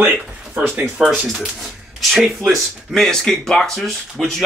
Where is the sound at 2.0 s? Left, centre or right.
Centre.